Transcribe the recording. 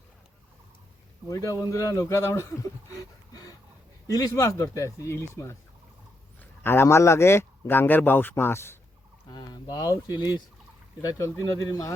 ওইটা বন্ধুরা, নৌকাত আমরা ইলিশ মাছ ধরতে আসি, ইলিশ মাছ। আর আমার লাগে গাঙ্গের বাউস মাছ। হ্যাঁ, বাউস ইলিশ, এটা চলতি নদীর মাছ।